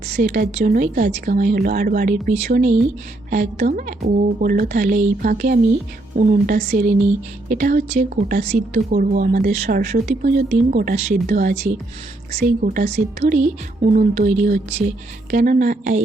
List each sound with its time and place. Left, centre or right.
0.2 s speech: right